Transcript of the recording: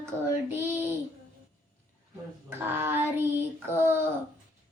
कोडी, खारीक.